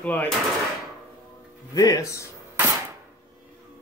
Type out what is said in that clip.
Like this.